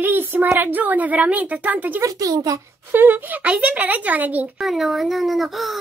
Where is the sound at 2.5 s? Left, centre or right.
Right.